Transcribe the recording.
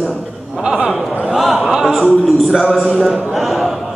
रसूल दूसरा वसीला।